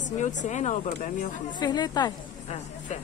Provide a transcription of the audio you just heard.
590 او ب 450. فيه les tailles؟ آه فيه.